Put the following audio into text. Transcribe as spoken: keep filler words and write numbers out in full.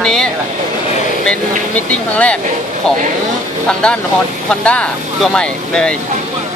นี้ เป็น meeting ครั้งแรกของ ทางด้านฮอนด้าตัวใหม่เลย